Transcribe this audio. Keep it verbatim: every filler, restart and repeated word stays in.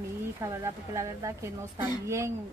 Mi hija, ¿verdad? Porque la verdad que no está bien.